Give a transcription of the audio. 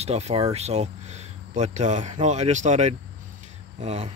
Stuff are. So, but no, I just thought I'd